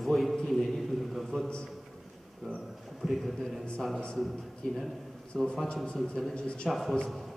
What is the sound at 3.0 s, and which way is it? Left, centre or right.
Speech, centre.